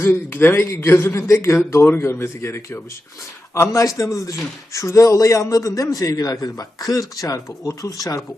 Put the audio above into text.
Demek ki gözünün de doğru görmesi gerekiyormuş. Anlaştığımızı düşünün. Şurada olayı anladın değil mi sevgili arkadaşım? Bak 40 çarpı 30 çarpı